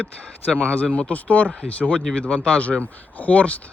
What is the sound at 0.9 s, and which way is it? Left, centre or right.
Speech, left.